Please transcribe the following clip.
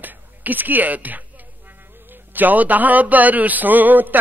किसकी अयोध्या? 14 बरसों।